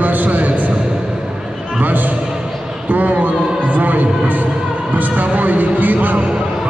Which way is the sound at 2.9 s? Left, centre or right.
Right.